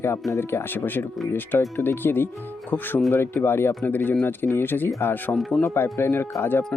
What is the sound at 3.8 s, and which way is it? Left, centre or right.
Speech, left.